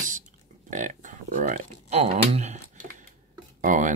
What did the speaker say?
Back right on. Oh, and